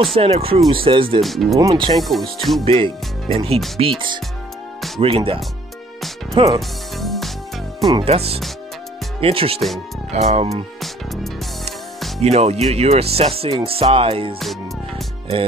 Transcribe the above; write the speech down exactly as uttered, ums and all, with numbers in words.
Santa Cruz says that Lomachenko is too big and he beats Rigondeaux. Huh. Hmm, that's interesting. Um, you know, you, you're assessing size and, and.